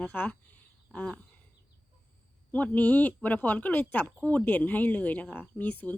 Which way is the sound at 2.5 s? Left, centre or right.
Centre.